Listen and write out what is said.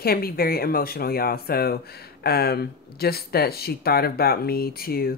Can be very emotional, y'all. So just that she thought about me to